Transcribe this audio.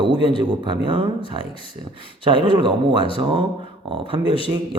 우변 제곱하면 4x. 자, 이런 식으로 넘어와서 판별식.